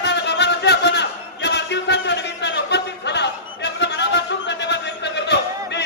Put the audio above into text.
बाबा आपण या वाढदिवसाच्या निमित्तानं उपस्थित झाला, मी आपल्या मनापासून धन्यवाद व्यक्त करतो. मी.